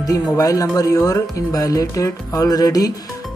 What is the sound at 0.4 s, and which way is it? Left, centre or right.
Speech, left.